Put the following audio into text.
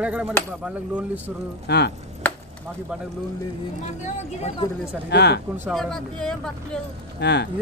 ఎక్కడ మరి బండ్లకు లోన్లు ఇస్తారు. మాకు ఈ బండ్లకు లోన్ లేదు, ఏం లేదు, బతికేది లేదు సార్. ఇదే కొట్టుకుని సావడం లేదు.